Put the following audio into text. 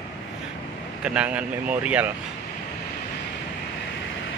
Kenangan memorial.